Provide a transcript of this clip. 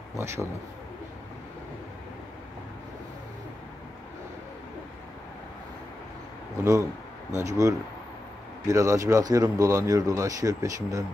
Maşallah. Onu mecbur biraz aç bırakıyorum, dolanıyor dolaşıyor peşimden.